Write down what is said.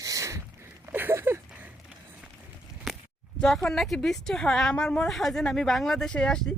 যখন নাকি বৃষ্টি হয় আমার মনে হয় যেন আমি বাংলাদেশে আসি।